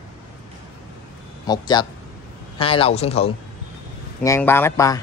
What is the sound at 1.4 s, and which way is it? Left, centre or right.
Speech, centre.